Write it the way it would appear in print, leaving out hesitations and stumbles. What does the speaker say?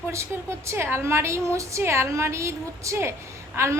পরিষ্কার করছে, আলমারি মুছছে, আলমারি ধুচ্ছে, আলমারি।